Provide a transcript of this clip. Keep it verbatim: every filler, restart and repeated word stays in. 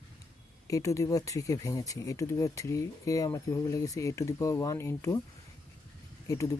A to the power থ্রিকে ভেঙেছি। A two the পাওয়ার থ্রিকে আমরা কীভাবে লিখেছি? A to the power one into a to the.